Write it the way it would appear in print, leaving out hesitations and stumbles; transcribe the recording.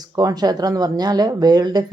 ഇസ്കോൺ ക്ഷേത്രം എന്ന് പറഞ്ഞാൽ വേൾഡ്